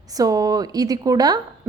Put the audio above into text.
So ఇది కూడా.